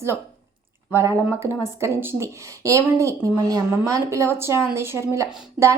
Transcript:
వరాలమ్మకు నమస్కరించింది. ఏమండి, మిమ్మల్ని అమ్మమ్మ అని పిలవచ్చా అంది షర్మిల. దాని.